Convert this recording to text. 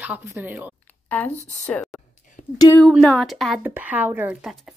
Top of the noodle. As so. Do not add the powder. That's